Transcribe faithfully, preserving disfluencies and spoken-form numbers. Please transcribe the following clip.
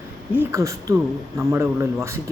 ഈ ക്രിസ്തു നമ്മുടെ ഉള്ളിൽ വസിക്കുന്നു.